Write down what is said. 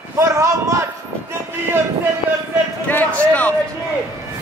For how much did you sell yourself to the Get stuffed. Regime?